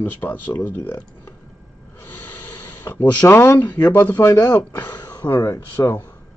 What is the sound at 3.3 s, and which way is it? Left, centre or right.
Speech, left.